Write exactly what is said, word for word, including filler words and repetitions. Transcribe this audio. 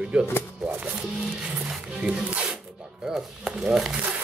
Идет, ну ладно. Фиг. Вот так, раз, раз.